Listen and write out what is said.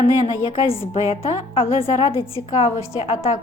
Тканина якась збита, але заради цікавості, а також